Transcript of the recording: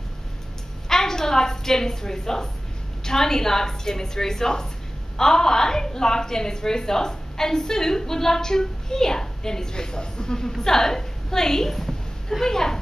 Angela likes Demis Roussos, Tony likes Demis Roussos, I like Demis Roussos, and Sue would like to hear Demis Roussos. So, please, could we have